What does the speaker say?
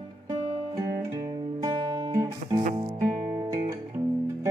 (no speech)